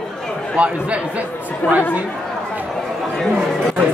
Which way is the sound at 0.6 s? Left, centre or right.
Right.